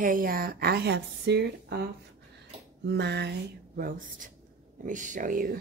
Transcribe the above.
Hey y'all, I have seared off my roast. Let me show you.